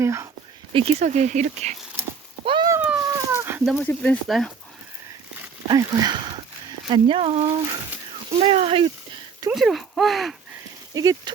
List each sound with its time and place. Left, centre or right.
0.0 s speech: centre
0.7 s speech: right
2.4 s a sound: centre
3.8 s speech: centre
5.6 s speech: centre
8.3 s a sound: right
9.5 s speech: centre
10.9 s speech: centre